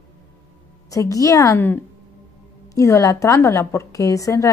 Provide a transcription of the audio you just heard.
Seguían idolatrándola porque es en